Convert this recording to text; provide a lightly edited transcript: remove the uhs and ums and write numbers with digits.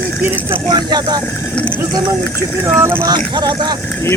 Birisi Konya'da, kızımın üçü bir oğlum Ankara'da. İyi.